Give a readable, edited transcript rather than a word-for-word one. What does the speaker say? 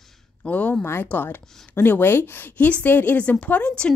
Oh my God. Anyway, he said it is important to